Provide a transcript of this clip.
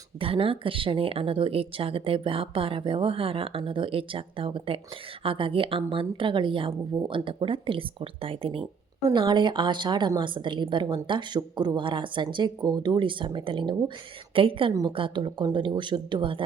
ಧನಾಕರ್ಷಣೆ ಅನ್ನೋದು ಹೆಚ್ಚಾಗುತ್ತೆ, ವ್ಯಾಪಾರ ವ್ಯವಹಾರ ಅನ್ನೋದು ಹೆಚ್ಚಾಗ್ತಾ ಹೋಗುತ್ತೆ. ಹಾಗಾಗಿ ಆ ಮಂತ್ರಗಳು ಯಾವುವು ಅಂತ ಕೂಡ ತಿಳಿಸ್ಕೊಡ್ತಾ ಇದ್ದೀನಿ. ನಾಳೆ ಆಷಾಢ ಮಾಸದಲ್ಲಿ ಬರುವಂಥ ಶುಕ್ರವಾರ ಸಂಜೆ ಗೋಧೂಳಿ ಸಮಯದಲ್ಲಿ ನೀವು ಕೈಕಾಲು ಮುಖ ತೊಳ್ಕೊಂಡು ನೀವು ಶುದ್ಧವಾದ